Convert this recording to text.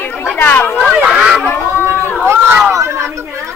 Wait lang.